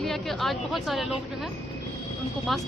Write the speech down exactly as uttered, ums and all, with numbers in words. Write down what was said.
लिया कि आज बहुत सारे लोग जो है उनको मास्क।